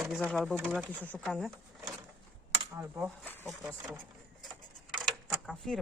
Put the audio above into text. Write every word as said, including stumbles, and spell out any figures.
Telewizorze albo był jakiś oszukany, albo po prostu taka firma.